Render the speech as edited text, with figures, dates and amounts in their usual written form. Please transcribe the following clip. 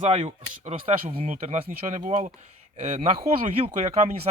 Росте, щоб внутрь нас нічого не бувало. Нахожу гілку, яка мені.